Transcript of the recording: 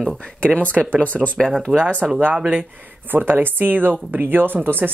Queremos que el pelo se nos vea natural, saludable, fortalecido, brilloso. Entonces